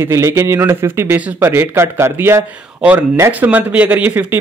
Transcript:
थी, लेकिन इन्होंने 50 बेसिस पर रेट कट कर दिया है और नेक्स्ट मंथ भी अगर ये 50